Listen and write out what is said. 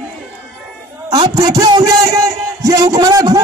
आप देखे होंगे ये हुक्मरान।